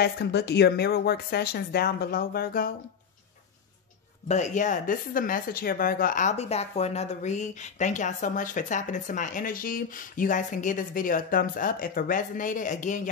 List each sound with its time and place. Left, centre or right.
0.0 s speech: left
4.3 s speech: left